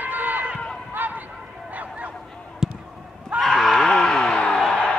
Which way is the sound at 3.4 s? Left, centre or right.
Centre.